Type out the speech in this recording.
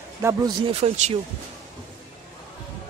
Da blusinha infantil.